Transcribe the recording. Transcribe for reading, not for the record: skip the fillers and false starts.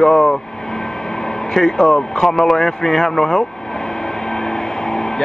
Carmelo Anthony ain't have no help?